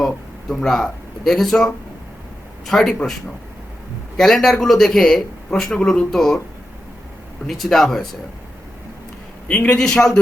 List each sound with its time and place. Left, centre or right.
0.0 s a man's voice: centre
4.2 s a man's voice: centre
7.4 s a man's voice: centre
9.5 s a man's voice: centre
9.8 s speech: centre